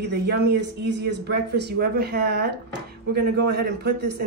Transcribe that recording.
The yummiest, easiest breakfast you ever had. We're gonna go ahead and put this in.